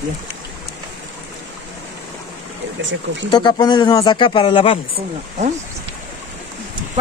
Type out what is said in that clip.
Toca ponerles más acá para lavarles. ¿Ah?